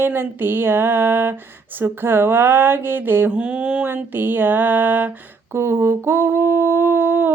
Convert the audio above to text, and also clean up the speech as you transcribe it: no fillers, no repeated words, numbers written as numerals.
ಏನಂತೀಯ, ಸುಖವಾಗಿದೆ ಹ್ಞೂ ಅಂತೀಯ. ಕುಹು ಕುಹೂ.